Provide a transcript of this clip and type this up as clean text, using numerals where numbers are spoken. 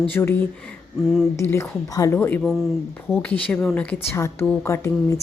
মঞ্জুরি দিলে খুব ভালো এবং ভোগ হিসেবে ওনাকে ছাতু, কাটিং।